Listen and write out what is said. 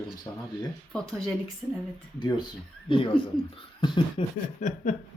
Sana diye. Fotojeniksin, evet. Diyorsun. İyi o zaman.